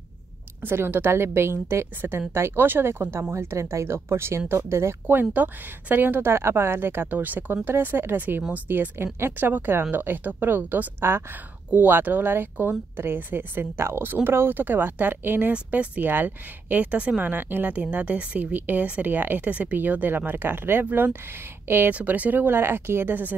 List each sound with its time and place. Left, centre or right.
0.6 s a woman's voice: right
15.5 s speech: centre
17.2 s a woman's voice: right
21.9 s speech: right